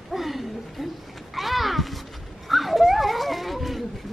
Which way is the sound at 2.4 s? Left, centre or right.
Centre.